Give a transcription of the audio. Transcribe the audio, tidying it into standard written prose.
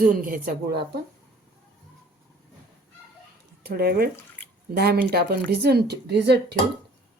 भिजवून घ्यायचा गूळ आपण थोड्या वेळ, 10 मिनटं आपण भिजत ठेवू.